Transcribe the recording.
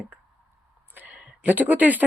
Dlaczego to jest